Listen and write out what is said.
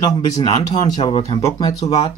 Noch ein bisschen antauen, ich habe aber keinen Bock mehr zu warten.